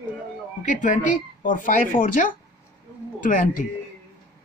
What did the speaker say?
Okay, 20 और 5 4 जा 20।